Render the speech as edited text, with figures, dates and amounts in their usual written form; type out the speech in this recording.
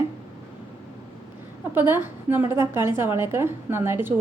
അപ്പോൾ ഇതാ നമ്മുടെ തക്കാളി സവാളയൊക്കെ നന്നായിട്ട്.